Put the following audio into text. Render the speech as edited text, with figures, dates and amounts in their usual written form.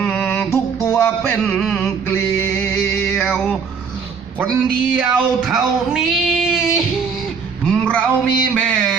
ทุกตัวเป็นเกลียว คนเดียวเท่านี้ เรามีแบ